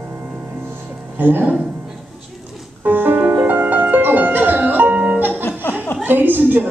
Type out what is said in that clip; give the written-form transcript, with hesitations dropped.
Hello? Oh, hello. Ladies and gentlemen.